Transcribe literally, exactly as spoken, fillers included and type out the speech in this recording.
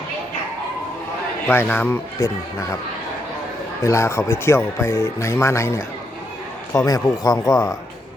ว่ายน้ำเป็นนะครับ เวลาเขาไปเที่ยวไปไหนมาไหนเนี่ย พ่อแม่ผู้ปกครองก็